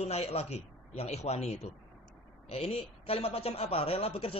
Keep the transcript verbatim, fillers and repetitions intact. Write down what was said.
Naik lagi yang ikhwani itu. Ya, ini kalimat macam apa? Rela bekerja.